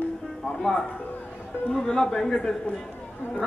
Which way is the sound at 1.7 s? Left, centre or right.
Centre.